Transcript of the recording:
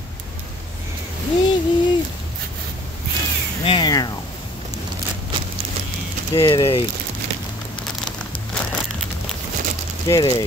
Meow. Kitty. Kitty.